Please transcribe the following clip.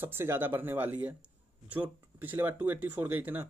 सबसे ज़्यादा बढ़ने वाली है, जो पिछले बार 284 गई थी ना।